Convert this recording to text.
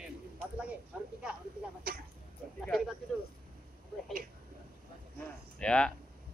Satu lagi, baru tiga batu. Cari batu dulu. Ya.